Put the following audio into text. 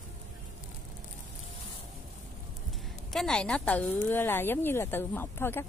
Cái này nó tự là giống như là tự mọc thôi các.